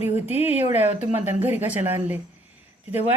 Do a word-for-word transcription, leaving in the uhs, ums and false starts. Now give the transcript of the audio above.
होती एवढ्या, तुम्ही म्हणता ना घरी कशाला आणले तिथे.